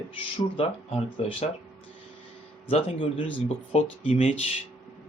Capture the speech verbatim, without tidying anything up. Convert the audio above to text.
Şurada arkadaşlar, zaten gördüğünüz gibi code image.